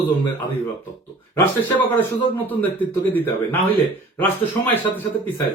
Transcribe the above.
প্রজন্মের আবির্ভাব তত্ত্ব। রাষ্ট্রের সেবা করার সুযোগ নতুন নেতৃত্বকে দিতে হবে, না হইলে রাষ্ট্র সময়ের সাথে সাথে পিছায়।